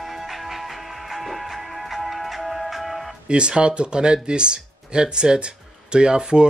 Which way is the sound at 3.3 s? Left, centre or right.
Right.